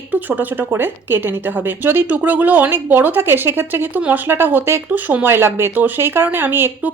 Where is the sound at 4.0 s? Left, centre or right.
Right.